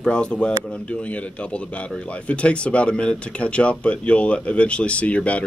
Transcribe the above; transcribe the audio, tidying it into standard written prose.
Browse the web, and I'm doing it at double the battery life. It takes about a minute to catch up, but you'll eventually see your battery.